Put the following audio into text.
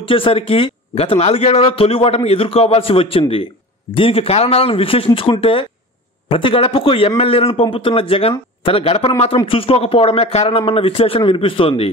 వచ్చేసరికి గత 4 ఏళ్లలో తొలి ఓటమి ఎదుర్కోవాల్సి వచ్చింది. దీనికి కారణాలను విశ్లేషించుకుంటే ప్రతి గడపకు ఎమ్మెల్యేలను పంపుతున్న జగన్ తన గడపను మాత్రం చూసుకోకపోవడమే కారణమన్న విశ్లేషణ వినిపిస్తోంది.